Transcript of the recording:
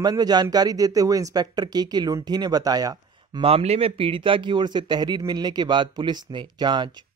संबंध में जानकारी देते हुए इंस्पेक्टर के लुंठी ने बताया, मामले में पीड़िता की ओर से तहरीर मिलने के बाद पुलिस ने जांच।